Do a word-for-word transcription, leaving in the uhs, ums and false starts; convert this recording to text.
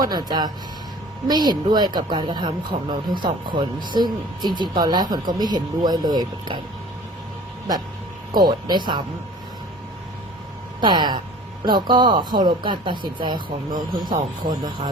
คนอาจจะ ไม่เห็นด้วยกับการกระทำของน้องทั้งสองคน ซึ่งจริง ๆ ตอนแรกขวัญก็ไม่เห็นด้วยเลยเหมือนกัน แบบโกรธด้วยซ้ำ แต่เราก็เคารพการตัดสินใจของน้องทั้งสองคนนะคะ